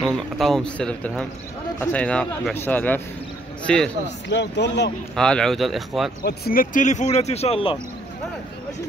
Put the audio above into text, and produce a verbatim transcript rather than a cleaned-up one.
هم عطاهم ستة آلاف درهم، قطعنا ب عشرة آلاف. سير. السلام الله. ها العودة الاخوان. وتسنى التليفونات ان شاء الله.